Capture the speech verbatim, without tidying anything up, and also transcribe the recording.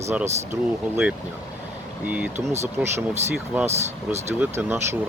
Зараз другого липня. І тому запрошуємо всіх вас розділити нашу